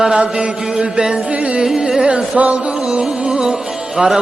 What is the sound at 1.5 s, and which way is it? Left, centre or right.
Mantra, centre.